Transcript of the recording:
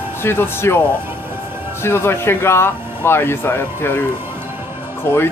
追突しよう。追突は危険か。まあいいさ、やってやる。こい。